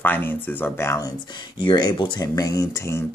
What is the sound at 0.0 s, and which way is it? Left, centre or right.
Speech, left.